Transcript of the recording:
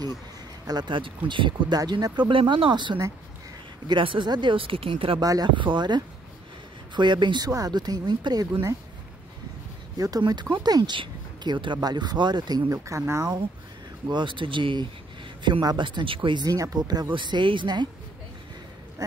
Ela tá com dificuldade, não é problema nosso, né? Graças a Deus que quem trabalha fora foi abençoado, tem um emprego, né? E eu tô muito contente que eu trabalho fora, eu tenho meu canal, gosto de filmar bastante coisinha, pôr pra vocês, né?